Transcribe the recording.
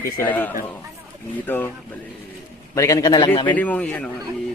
Sila dito. Oo. Dito, bali. Balikan ka na lang namin. Pwede mong i-ano,